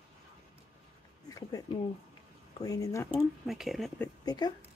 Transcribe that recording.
A little bit more green in that one, make it a little bit bigger.